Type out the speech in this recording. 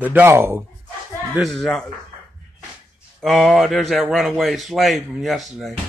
The dog. This is oh, there's that runaway slave from yesterday.